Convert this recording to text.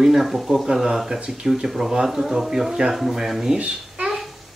Είναι από κόκαλα κατσικιού και προβάτου, το οποίο φτιάχνουμε εμείς.